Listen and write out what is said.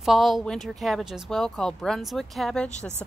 Fall winter cabbage as well called Brunswick cabbage. That's the